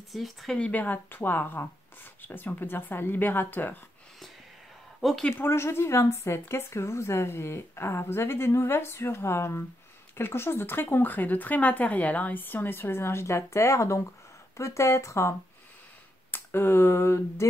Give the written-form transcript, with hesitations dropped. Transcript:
Très libératoire. Je ne sais pas si on peut dire ça, libérateur. Ok, pour le jeudi 27, qu'est-ce que vous avez? Ah, vous avez des nouvelles sur quelque chose de très concret, de très matériel. Hein. Ici, on est sur les énergies de la Terre, donc peut-être des